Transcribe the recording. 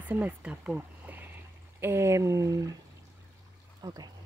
Se me escapó. Ok.